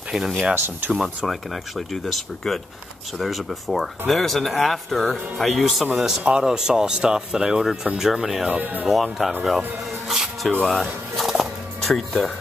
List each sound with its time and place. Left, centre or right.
0.1 s speech: centre
0.6 s speech: right
0.9 s speech: centre
8.5 s speech: right
8.8 s speech: centre
10.0 s music: centre